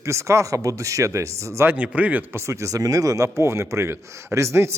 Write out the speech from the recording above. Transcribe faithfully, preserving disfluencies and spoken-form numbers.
Пісках або ще десь задній привід, по суті, замінили на повний привід. Різниця.